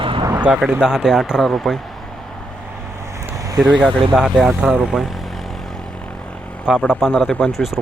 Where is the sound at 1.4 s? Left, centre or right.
Centre.